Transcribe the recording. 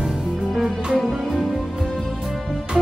(no speech)